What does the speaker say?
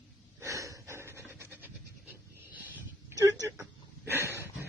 Cucuku.